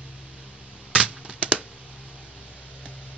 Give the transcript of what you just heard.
(no speech)